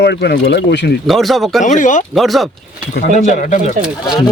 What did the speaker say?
పడిపోయిన గోల కోసింది. గౌడ్ సాబ్, ఒక్క నిమిషం. గౌడ్ సాబ్.